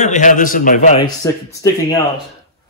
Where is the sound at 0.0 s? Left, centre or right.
Centre.